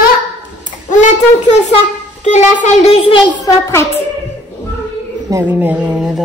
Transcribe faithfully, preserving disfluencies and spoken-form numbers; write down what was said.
On attend que ça, que la salle de jeu soit prête. Mais oui, mais.